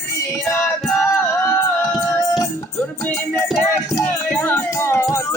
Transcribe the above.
দূরবীন দেখিয়া পথ।